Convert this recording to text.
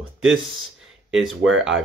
This is where I